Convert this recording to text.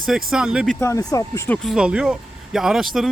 80 ile bir tanesi 69 alıyor. Ya araçların